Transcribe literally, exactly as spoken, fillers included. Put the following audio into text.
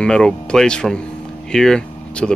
Metal plates from here to the